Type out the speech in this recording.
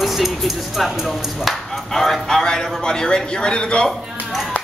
So you could just clap along as well. All right, everybody, you ready? You ready to go?